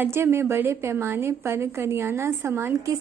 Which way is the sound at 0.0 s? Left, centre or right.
Right.